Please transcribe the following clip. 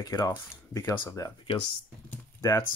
It off because of that, because that's